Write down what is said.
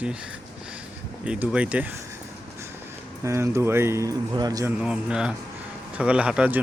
এই দুবাইতে, দুবাই ঘোরার জন্য আমরা সকালে হাঁটার জন্য।